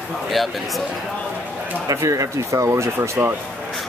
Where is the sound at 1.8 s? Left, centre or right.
Right.